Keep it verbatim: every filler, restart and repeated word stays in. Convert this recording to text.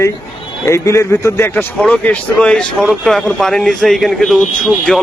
এই বিলের ভিতর দিয়ে একটা সড়ক এসেছিল, এই সড়কটা এখন পানির নিচে। এখানে কিন্তু উৎসুক জন।